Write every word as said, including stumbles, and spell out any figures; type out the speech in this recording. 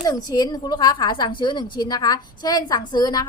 หนึ่งชิ้น คุณลูกค้าขาสั่งซื้อ หนึ่ง ชิ้นนะคะ เช่นสั่งซื้อนะคะ